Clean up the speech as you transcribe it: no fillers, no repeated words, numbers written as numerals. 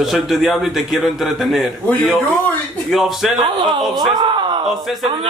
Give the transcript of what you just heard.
Yo soy tu diablo y te quiero entretener. Uy, uy, uy. Y Offset se